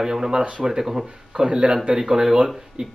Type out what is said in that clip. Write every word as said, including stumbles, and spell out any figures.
Había una mala suerte con, con el delantero y con el gol, y